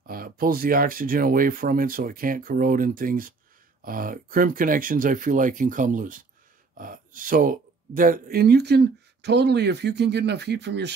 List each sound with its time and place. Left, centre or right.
0.0 s speech: right